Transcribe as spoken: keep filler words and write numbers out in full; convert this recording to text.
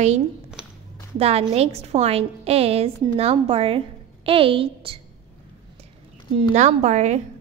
The next one is number eight. Number